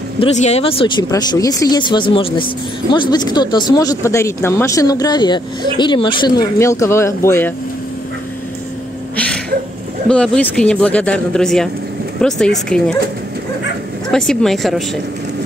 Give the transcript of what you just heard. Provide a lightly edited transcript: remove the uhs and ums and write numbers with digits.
Друзья, я вас очень прошу, если есть возможность, может быть, кто-то сможет подарить нам машину гравия или машину мелкого боя. Была бы искренне благодарна, друзья. Просто искренне. Спасибо, мои хорошие.